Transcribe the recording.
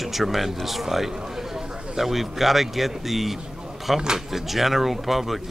A tremendous fight that we've got to get the public, the general public,